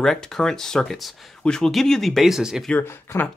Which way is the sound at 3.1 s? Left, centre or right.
Left.